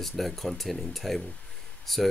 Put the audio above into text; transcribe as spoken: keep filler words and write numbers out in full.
There's no content in table. So.